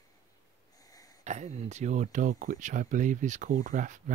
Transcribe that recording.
And your dog, which I believe is called